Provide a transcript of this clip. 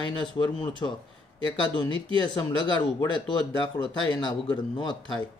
Minus વર્ગમૂળ 6. એકાદું નિત્યસમ લગાડવું પડે તો જ દાખલો થાય, એના વગર ન થાય.